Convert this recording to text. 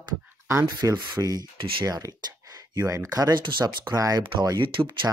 And feel free to share it. You are encouraged to subscribe to our YouTube channel.